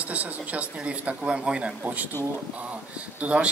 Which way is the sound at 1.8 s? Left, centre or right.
Right.